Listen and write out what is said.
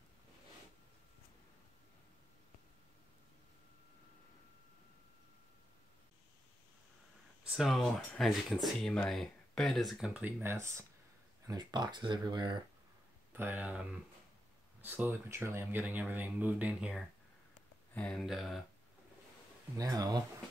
So, as you can see, my bed is a complete mess, and there's boxes everywhere, but slowly but surely I'm getting everything moved in here, and now